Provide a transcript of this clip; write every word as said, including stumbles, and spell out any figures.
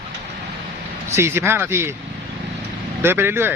สี่สิบห้า นาที เดินไปเรื่อยๆ